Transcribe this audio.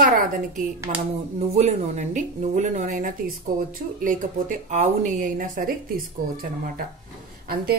ఆరాధనకి మనము నువ్వుల నూనె అండి, నువ్వుల నూనె అయినా తీసుకోవచ్చు, లేకపోతే ఆవు నెయ్యి అయినా సరే తీసుకోవచ్చు అనమాట. అంతే.